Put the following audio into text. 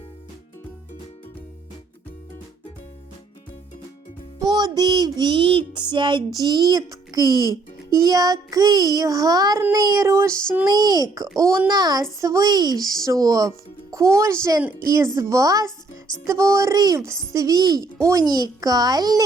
Подивіться, дітки, який гарний рушник у нас вийшов. Кожен із вас створив свій унікальний.